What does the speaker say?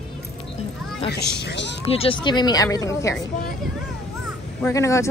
Okay. You're just giving me everything to carry. We're gonna go to